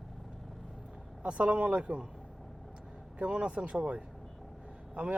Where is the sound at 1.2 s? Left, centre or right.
Right.